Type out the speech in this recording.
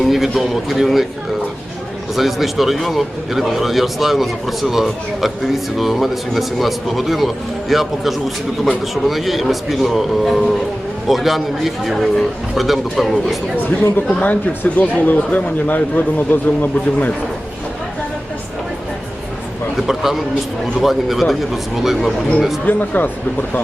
Мені відомо, керівник залізничного району Ірина Ярославівна запросила активістів до мене сьогодні на 17 годину. Я покажу усі документи, що в мене є, і ми спільно оглянемо їх і прийдемо до певного висновку. Згідно документів, всі дозволи отримані, навіть видано дозвіл на будівництво. Департамент містобудування не видає дозволи на будівництво. Є наказ департаменту.